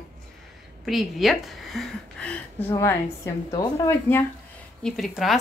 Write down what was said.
Привет! Желаем всем доброго дня и прекрасного.